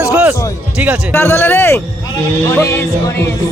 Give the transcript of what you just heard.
ঘোষ, ঠিক আছে। কার দলে রে? গণেশ।